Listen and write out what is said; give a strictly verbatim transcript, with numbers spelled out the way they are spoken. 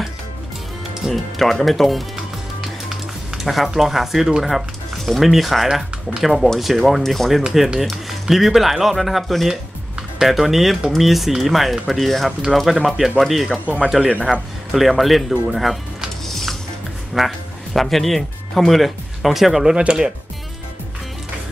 นี่จอดก็ไม่ตรง นะครับลองหาซื้อดูนะครับผมไม่มีขายนะผมแค่มาบอกเฉยๆว่ามันมีของเล่นประเภทนี้รีวิวไปหลายรอบแล้วนะครับตัวนี้ แต่ตัวนี้ผมมีสีใหม่พอดีครับเราก็จะมาเปลี่ยน body กับพวก Majorette นะครับก็เลยเอามาเล่นดูนะครับ นะลำแค่นี้เองเท่ามือเลยลองเทียบกับรถ Majorette